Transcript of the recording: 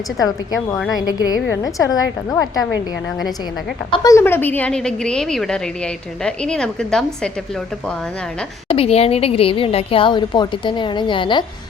വെച്ച് തിളപ്പിക്കാൻ പോവാണ്. അതിന്റെ ഗ്രേവി ഒന്ന് ചെറുതായിട്ടൊന്ന് വറ്റാൻ വേണ്ടിയാണ് അങ്ങനെ ചെയ്യുന്നത് കേട്ടോ. അപ്പോൾ നമ്മുടെ ബിരിയാണിയുടെ ഗ്രേവി ഇവിടെ റെഡി ആയിട്ടുണ്ട്. ഇനി നമുക്ക് ദം സെറ്റപ്പിലോട്ട് പോകാവുന്നതാണ്. ബിരിയാണിയുടെ ഗ്രേവി ഉണ്ടാക്കി ആ ഒരു പോട്ടിൽ തന്നെയാണ് ഞാൻ